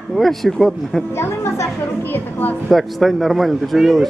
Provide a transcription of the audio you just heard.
Ой, щекотно. Делай массаж руки, это классно. Так, встань нормально, ты что делаешь?